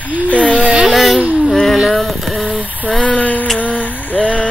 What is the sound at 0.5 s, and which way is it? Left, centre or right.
Speech, right.